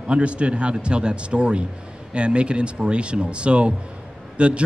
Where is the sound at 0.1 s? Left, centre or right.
Right.